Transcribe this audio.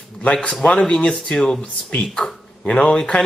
Like, one of you needs to speak. You know, it kind